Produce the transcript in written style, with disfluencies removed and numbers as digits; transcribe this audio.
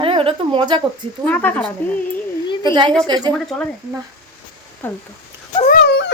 আরে ওটা তো মজা করছি, তুই মাথা খারাপ। তো যাই হোক, এই যে সমাজে চলা যায় না, ফালতু।